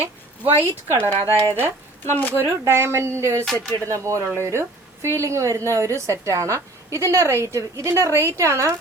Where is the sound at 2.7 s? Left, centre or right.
Right.